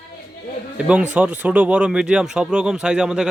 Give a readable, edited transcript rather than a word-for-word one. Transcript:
এবং ছোট বড় মিডিয়াম সব রকম সাইজ আমাদের।